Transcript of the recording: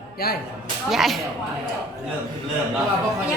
ยาย ยาย เริ่มเริ่มแล้ว